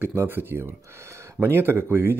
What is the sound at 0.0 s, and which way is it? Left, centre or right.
Speech, right.